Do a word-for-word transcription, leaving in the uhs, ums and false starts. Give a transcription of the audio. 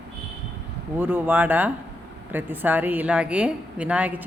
ఊరు వాడ ప్రతిసారి ఇలాగే వినాయక.